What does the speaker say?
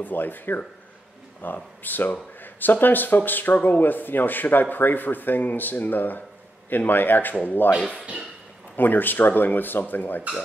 Of life here. So sometimes folks struggle with, should I pray for things in my actual life when you're struggling with something like